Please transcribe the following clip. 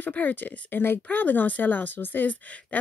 For purchase. And they probably gonna sell out. So sis, that's